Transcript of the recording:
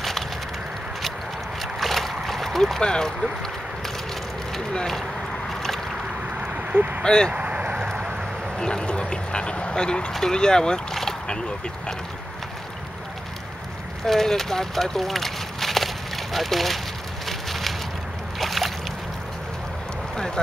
ปุ๊บแม่นึก ขึ้นเลย ปุ๊บไปเลย หันหัวผิดทาง ไปตัวนี้แย่เว้ย หันหัวผิดทาง เอ้ยตายตัว ตายตัว ตาย